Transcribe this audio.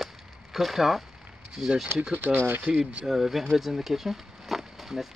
Cooktop. There's two vent hoods in the kitchen. And that's